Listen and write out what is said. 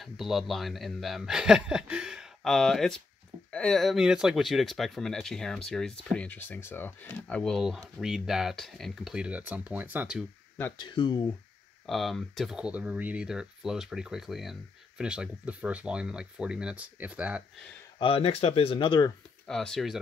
bloodline in them. It's like what you'd expect from an ecchi harem series. It's pretty interesting, so I will read that and complete it at some point. It's not too difficult to read either. It flows pretty quickly and finished like the first volume in like 40 minutes, if that. Next up is another series that